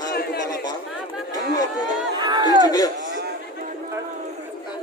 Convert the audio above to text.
Untuk Palapa 20-17.